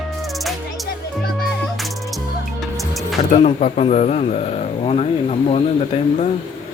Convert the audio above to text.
அடுத்தது நம்ம பார்க்க வந்தது தான் அந்த ஓநாய். நம்ம வந்து இந்த டைமில்.